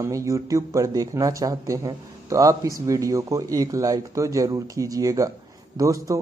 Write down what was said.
में YouTube पर देखना चाहते हैं तो आप इस वीडियो को एक लाइक तो ज़रूर कीजिएगा। दोस्तों।